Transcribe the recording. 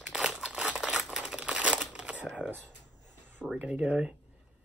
That's freaking guy.